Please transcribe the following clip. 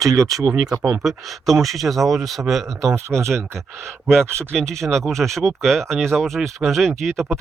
Czyli od siłownika pompy, to musicie założyć sobie tą sprężynkę. Bo jak przykręcicie na górze śrubkę, a nie założyli sprężynki, to potem